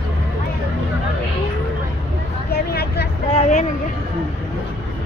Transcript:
Ya vienen, ya.